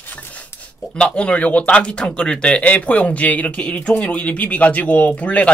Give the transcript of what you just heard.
나 오늘 요거 따귀탕 끓일 때 A4 용지에 이렇게 이 종이로 이리 비비가지고 불.